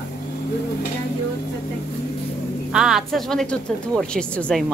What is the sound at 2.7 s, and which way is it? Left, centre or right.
Speech, centre.